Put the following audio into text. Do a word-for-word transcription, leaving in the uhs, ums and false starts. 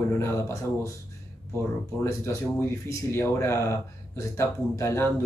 Bueno, nada, pasamos por, por una situación muy difícil y ahora nos está apuntalando.